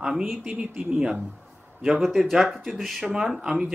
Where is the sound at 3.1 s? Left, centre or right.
Centre.